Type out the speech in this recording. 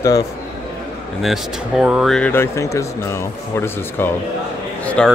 Stuff. And this Torrid, I think is, no, what is this called? Star.